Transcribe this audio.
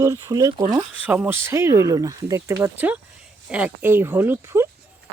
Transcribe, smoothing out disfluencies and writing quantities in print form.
ফুলের কোনো সমস্যাই রইল না। দেখতে পাচ্ছ, এক এই হলুদ ফুল।